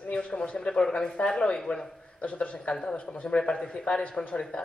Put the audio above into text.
News, como siempre, por organizarlo y, bueno, nosotros encantados, como siempre, de participar y sponsorizar.